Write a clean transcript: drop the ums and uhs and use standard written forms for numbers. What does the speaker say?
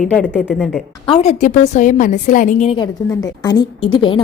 അടുത്ത് എത്തുന്നുണ്ട്. അവിടെ എത്തിയപ്പോൾ സ്വയം മനസ്സിൽ അനി ഇങ്ങനെ കരുതുന്നുണ്ട്, അനി ഇത് വേണോ?